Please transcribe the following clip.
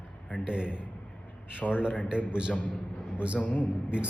అంటే షోల్డర్ అంటే భుజం, భుజము.